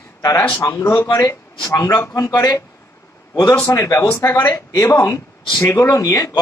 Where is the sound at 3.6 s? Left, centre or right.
Left.